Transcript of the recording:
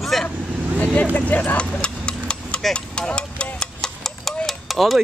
And then the up. Okay, Okay. Keep going. Although.